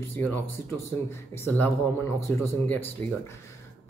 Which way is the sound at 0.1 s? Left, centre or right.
Centre.